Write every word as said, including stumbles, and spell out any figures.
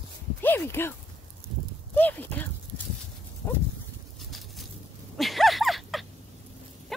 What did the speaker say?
There we go. There we go. Oh.